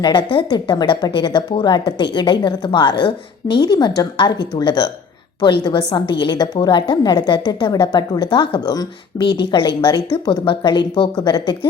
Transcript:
நடத்த திட்டமிடப்பட்டிருந்த போராட்டத்தை இடைநிறுத்துமாறு நீதிமன்றம் அறிவித்துள்ளது. பொல்துவ சந்தியில் இந்த போராட்டம் நடத்த திட்டமிடப்பட்டுள்ளதாகவும் வீதிகளை மறித்து பொதுமக்களின் போக்குவரத்திற்கு